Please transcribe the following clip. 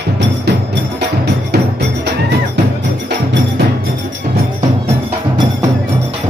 (no speech)